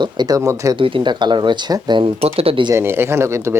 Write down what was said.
এটার মধ্যে 2-3টা কালার রয়েছে। দেন প্রত্যেকটা ডিজাইনে এখানেও কিন্তু।